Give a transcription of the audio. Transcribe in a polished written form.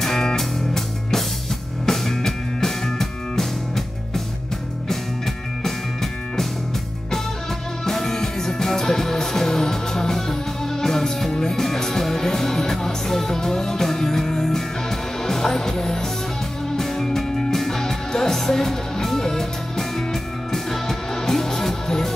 Many years have passed, but you're still charming. World's falling and exploding. You can't save the world on your own, I guess. Don't send me it. You keep it.